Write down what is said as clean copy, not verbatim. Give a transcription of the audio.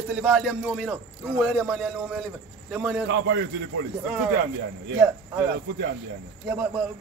To live, all them know me now. The whole of them man they know me live. The man Cooperate with the police. Yeah. Put your hand behind you. Yeah. Yeah, put your hand behind you. Yeah, but.